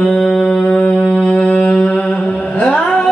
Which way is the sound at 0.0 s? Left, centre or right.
Centre.